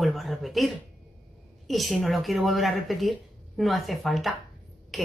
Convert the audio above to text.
Vuelvo a repetir. Y si no lo quiero volver a repetir, no hace falta.